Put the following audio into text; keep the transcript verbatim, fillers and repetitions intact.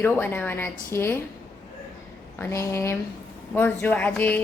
શીરો બનાવવાના છીએ. અને બસ જો આજે.